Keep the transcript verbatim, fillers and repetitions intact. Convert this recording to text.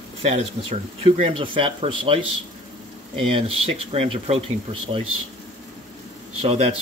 Fat is concerned. Two grams of fat per slice and six grams of protein per slice. So that's